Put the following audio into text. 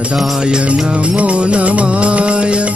दाय नमो नमाय।